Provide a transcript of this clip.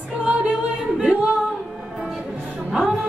Москва белым бела. Она.